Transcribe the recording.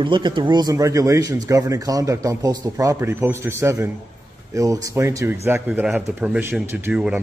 Look at the rules and regulations governing conduct on postal property, poster 7. It will explain to you exactly that I have the permission to do what I'm